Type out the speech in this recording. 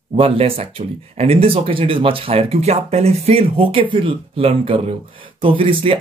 Well, less actually, and in this occasion it is much higher, क्योंकि आप पहले fail होके फिर लर्न कर रहे हो। तो फिर इसलिए।